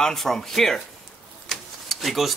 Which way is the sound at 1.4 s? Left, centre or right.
Centre.